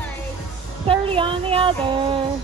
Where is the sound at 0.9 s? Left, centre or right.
Centre.